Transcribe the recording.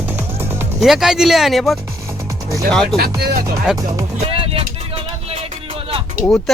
हे काय दिले आणि हे बघ. उतर.